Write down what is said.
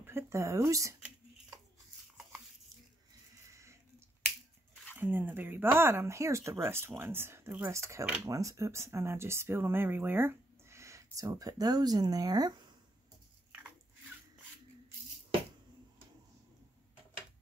Put those. And then the very bottom, here's the rust ones, the rust colored ones. Oops, and I just spilled them everywhere. So we'll put those in there.